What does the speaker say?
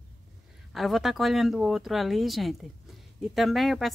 Aí eu vou estar colhendo outro ali, gente. E também eu peço